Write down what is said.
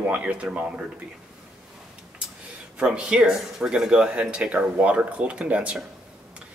Want your thermometer to be. From here, we're going to go ahead and take our water-cooled condenser.